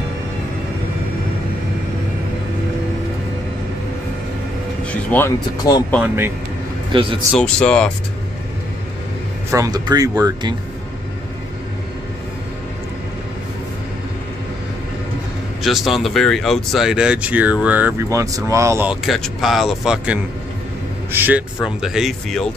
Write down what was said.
She's wanting to clump on me because it's so soft from the pre-working. Just on the very outside edge here, where every once in a while I'll catch a pile of fucking shit from the hayfield.